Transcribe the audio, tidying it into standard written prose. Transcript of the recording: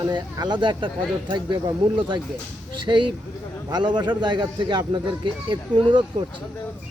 মানে আলাদা একটা কদর থাকবে বা মূল্য থাকবে। সেই ভালোবাসার জায়গা থেকে আপনাদেরকে একটু অনুরোধ করছি।